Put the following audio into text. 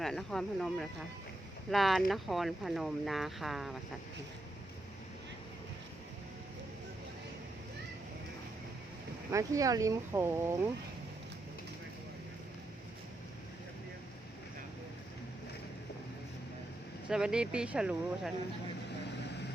นครพนมเหรอคะ ลานนครพนมนาคาวสัตว์ มาเที่ยวริมโขง สวัสดีปีฉลูฉัน